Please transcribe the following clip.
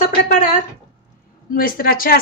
A preparar nuestra